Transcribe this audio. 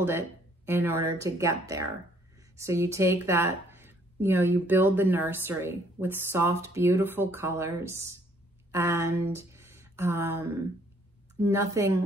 It in order to get there. So you take that, you know, you build the nursery with soft, beautiful colors and nothing.